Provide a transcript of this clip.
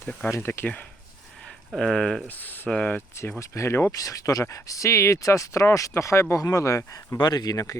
Це гарні такі ці, господи, геліопсис теж сіється страшно, хай Бог милує. Барвінок.